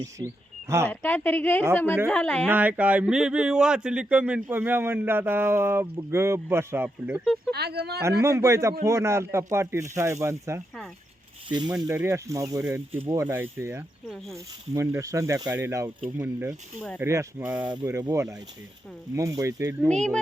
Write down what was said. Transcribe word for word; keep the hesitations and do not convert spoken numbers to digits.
हा. बर, काहीतरी गैरसमज आपलं झालाय हा. नाही काय, मी बी वाचली कमेंट, पण म्या म्हणलं आता गप बसा आपलं. आणि मुंबईचा फोन आलता पाटील साहेबांचा. हा. ते म्हणलं रेशमा बरं आणि ते बोलायचं या. हम्म, हम्म. म्हणलं संध्याकाळी लावतो म्हणलं. बर. रेशमा बरं बोलायचं या. हम्म. मुंबईचे मी.